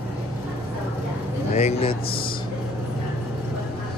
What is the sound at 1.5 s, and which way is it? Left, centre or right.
Speech, centre.